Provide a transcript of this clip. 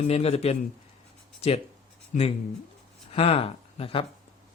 น้นๆก็จะเป็น 7 1 5 นะครับ